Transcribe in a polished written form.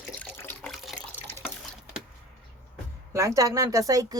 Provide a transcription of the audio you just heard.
หลังจากนั้นก็ใส่เก